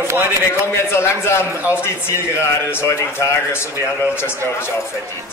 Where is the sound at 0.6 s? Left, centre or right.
Left.